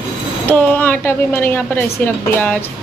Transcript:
तो आटा भी मैंने यहाँ पर ऐसे रख दिया आज।